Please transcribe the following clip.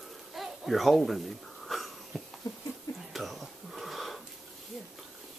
You're holding him. Duh. Yeah.